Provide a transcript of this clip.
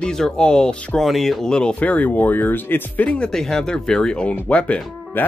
These are all scrawny little fairy warriors, it's fitting that they have their very own weapon. That